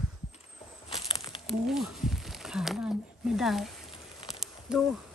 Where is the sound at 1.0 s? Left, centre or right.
Centre.